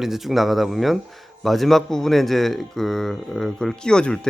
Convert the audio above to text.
이제 쭉 나가다 보면 마지막 부분에 이제 그걸 끼워줄 때.